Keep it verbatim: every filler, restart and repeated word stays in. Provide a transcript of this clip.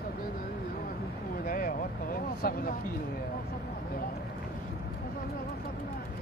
久来啊，我头杀个屁落啊！